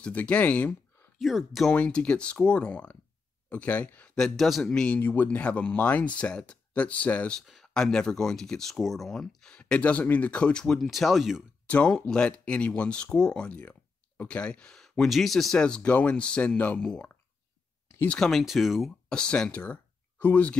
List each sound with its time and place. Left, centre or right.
0.0 s speech: centre
1.1 s speech: centre
1.7 s speech: centre
4.6 s speech: centre
7.3 s speech: centre
11.6 s a sound: centre
11.9 s speech: centre
18.4 s speech: centre
19.0 s speech: centre